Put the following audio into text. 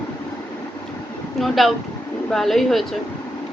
No doubt ভালোই হয়েছে।